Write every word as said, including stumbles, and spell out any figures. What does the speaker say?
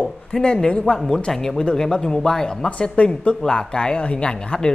Thế nên nếu như các bạn muốn trải nghiệm cái tựa game pê u bê giê Mobile ở max setting, tức là cái hình ảnh ở hát đê.